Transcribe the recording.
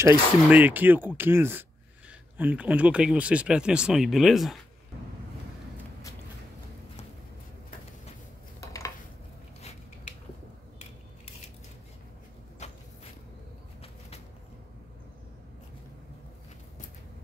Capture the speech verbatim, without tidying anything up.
Esse meio aqui é com quinze. Onde, onde eu quero que vocês prestem atenção aí, beleza?